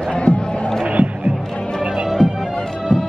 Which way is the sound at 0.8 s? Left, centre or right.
Right.